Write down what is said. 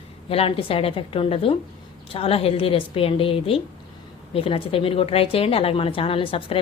ఎలాంటి side effect ఉండదు. చాలా హెల్దీ రెసిపీ అండి ఇది. మీకు నచ్చితే మీరు కూడా ట్రై చేయండి. అలాగే మన ఛానల్ని సబ్స్క్రైబ్.